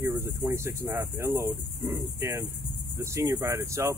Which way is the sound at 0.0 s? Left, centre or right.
Centre.